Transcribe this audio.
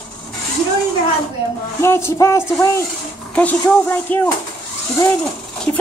You don't even have grandma. Yeah, she passed away because she drove like you. She